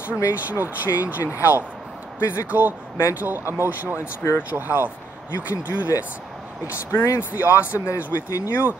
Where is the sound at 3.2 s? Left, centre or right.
Right.